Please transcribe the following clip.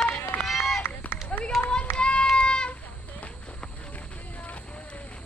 We got one down.